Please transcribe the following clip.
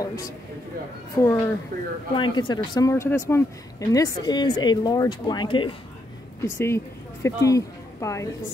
For blankets that are similar to this one. And this is a large blanket. You see, 50 by